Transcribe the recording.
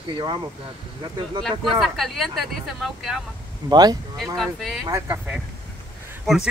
Que yo amo, fíjate. Las cosas calientes, dice Mau que ama. Bye. El café. Más el café. Por